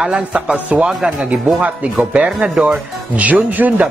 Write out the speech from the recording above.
Alang sa kauswagan nga gibuhat ni Gobernador Junjun.